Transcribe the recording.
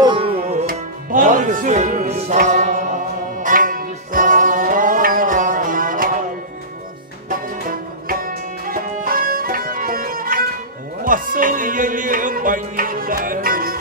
بنٛد سُنٛد سال۔ وصل ییٚلہِ بنہِ۔